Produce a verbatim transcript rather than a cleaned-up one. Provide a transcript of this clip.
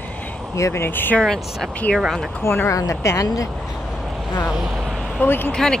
You have an insurance up here around the corner on the bend. Um, but we can kind of